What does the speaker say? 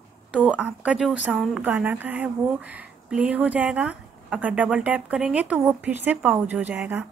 तो आपका जो साउंड गाना का है वो प्ले हो जाएगा। अगर डबल टैप करेंगे तो वो फिर से पॉज हो जाएगा।